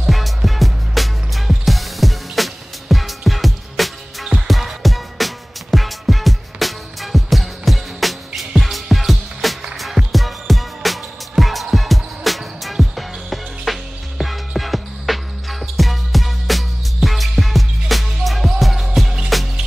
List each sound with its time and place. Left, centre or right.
0.0 s music: centre